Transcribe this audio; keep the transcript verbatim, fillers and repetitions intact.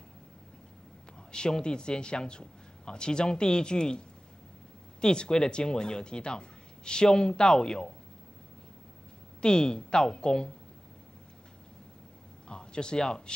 兄弟之间相处啊，其中第一句《弟子规》的经文有提到：“兄道友，弟道恭。”啊，就是要。